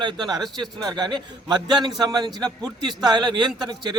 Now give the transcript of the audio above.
ఇద్దరిని అరెస్ట్ చేస్తున్నారు. కానీ మద్యానికి సంబంధించిన పూర్తి స్థాయిలో నియంత్రణకు చర్య.